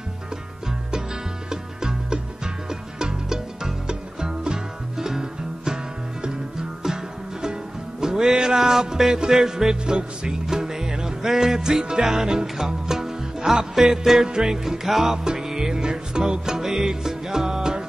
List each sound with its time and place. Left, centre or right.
1.5 s music: right
8.0 s music: centre
10.4 s music: centre
14.2 s music: right
16.5 s music: centre